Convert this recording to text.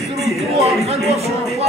Друг друга хорошого.